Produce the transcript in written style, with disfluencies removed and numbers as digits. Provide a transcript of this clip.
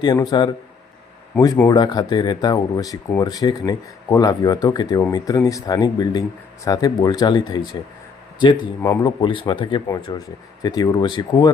અનુસાર મુજમહુડા ખાતે રહેતા ઉર્વશી કુંવર શેખને કોલ આવ્યો હતો કે તેઓ મિત્રની સ્થાનિક બિલ્ડિંગ સાથે બોલચાલી થઈ છે, જેથી મામલો પોલીસ મથકે પહોંચ્યો છે. જેથી ઉર્વશી કુંવર.